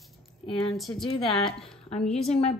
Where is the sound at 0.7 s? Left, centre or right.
Centre.